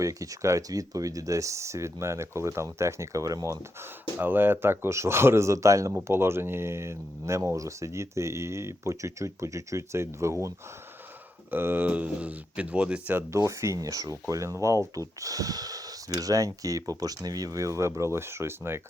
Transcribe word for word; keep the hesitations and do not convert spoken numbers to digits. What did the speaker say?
Які чекають відповіді десь від мене, коли там техніка в ремонт. Але також в горизонтальному положенні не можу сидіти, і по чуть-чуть, по чуть-чуть цей двигун е, підводиться до фінішу. Колінвал тут свіженький, по поршневі вибралось щось.